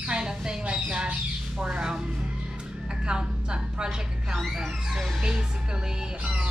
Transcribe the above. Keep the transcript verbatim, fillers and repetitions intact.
Kind of thing like that for um, accountant, project accountant. So basically,